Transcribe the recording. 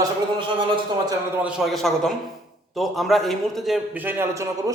আশা করি তোমরা সবাই ভালো আছো। তোমার চ্যানেলে তোমাদের সবাইকে স্বাগতম। তো আমরা এই মুহূর্তে যে বিষয় নিয়ে আলোচনা করবো।